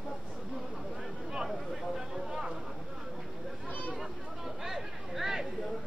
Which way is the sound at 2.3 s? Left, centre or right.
Centre.